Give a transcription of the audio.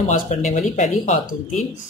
नमाज पढ़ने वाली पहली खातून थी।